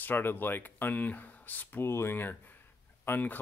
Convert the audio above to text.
Started like unspooling or